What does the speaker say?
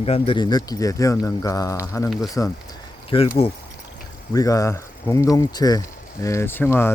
인간들이 느끼게 되었는가 하는 것은 결국 우리가 공동체 생활.